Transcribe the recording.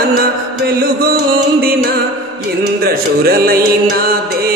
వెలుగొందిన ఇంద్రశురలైన.